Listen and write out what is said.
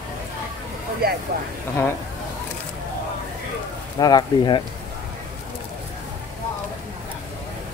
ตัวใหญ่กว่า นะฮะ น่ารักดีฮะ